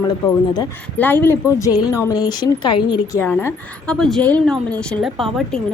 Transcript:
നമ്മൾ പോകുന്നത്. ലൈവിലിപ്പോൾ jail nomination കഴിഞ്ഞിരിക്കുകയാണ്. അപ്പോൾ ജയിൽ നോമിനേഷനിൽ പവർ ടീമിന്